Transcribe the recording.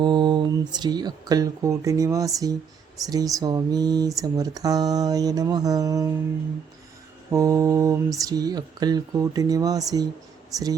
ओम श्री अक्कलकोट निवासी श्री स्वामी समर्थाय नमः. ओम श्री अक्कलकोट निवासी श्री.